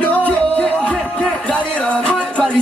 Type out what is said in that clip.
Light it up, 빨리.